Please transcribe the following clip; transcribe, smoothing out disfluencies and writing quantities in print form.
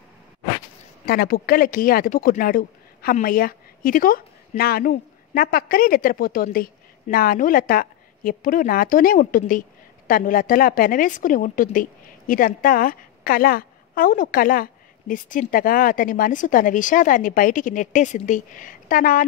తన బుగ్గలకి అదుపుకున్నాడు. అమ్మయ్య, ఇదిగో నాను నా పక్కనే నిద్రపోతోంది. నాను లత ఎప్పుడూ నాతోనే ఉంటుంది. తను లతలా పెనవేసుకుని ఉంటుంది. ఇదంతా కళ. అవును కళ. నిశ్చింతగా అతని మనసు తన విషాదాన్ని బయటికి నెట్టేసింది. తన.